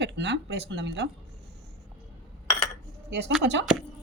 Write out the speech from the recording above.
పెట్టుకున్నా, ఇప్పుడు వేసుకుందాం. ఇందులో వేసుకొని కొంచెం.